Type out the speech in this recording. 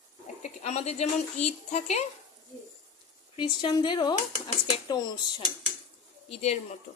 একটা আমাদের যেমন ঈদ থাকে, খ্রিস্টানদেরও আজকে একটা অনুষ্ঠান ঈদের মতো।